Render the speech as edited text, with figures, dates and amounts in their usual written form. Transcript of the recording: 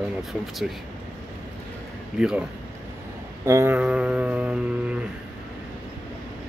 350 Lira.